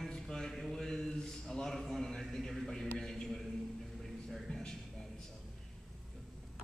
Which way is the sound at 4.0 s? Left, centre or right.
Centre.